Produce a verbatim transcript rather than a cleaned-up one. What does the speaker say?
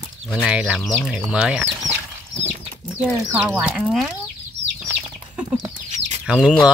Bữa nay làm món này mới à. Chứ kho hoài ăn ngán. Không đúng rồi.